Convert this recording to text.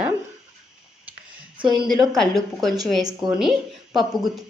So ఇందులో కల్లుప్పు కొంచెం వేసుకొని పప్పు గుత్తి.